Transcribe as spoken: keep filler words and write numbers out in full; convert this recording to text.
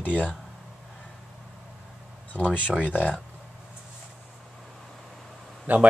Idea. So let me show you that. Now my